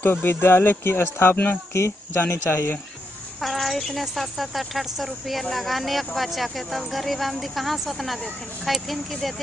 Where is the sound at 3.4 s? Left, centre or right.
Centre.